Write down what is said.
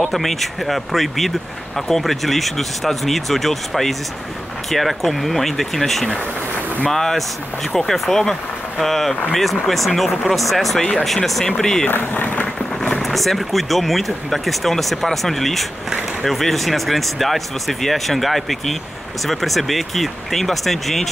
Altamente proibido a compra de lixo dos Estados Unidos ou de outros países, que era comum ainda aqui na China. Mas, de qualquer forma, mesmo com esse novo processo aí, a China sempre, sempre cuidou muito da questão da separação de lixo. Eu vejo assim nas grandes cidades, se você vier Xangai, Pequim, você vai perceber que tem bastante gente.